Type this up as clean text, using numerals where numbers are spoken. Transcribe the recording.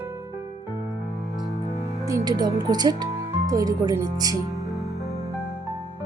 তিনটে double crochet তৈরি করে নিচ্ছি।